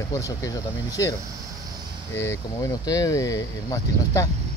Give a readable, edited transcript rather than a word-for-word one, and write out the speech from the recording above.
Esfuerzo que ellos también hicieron. Como ven ustedes, el mástil no está.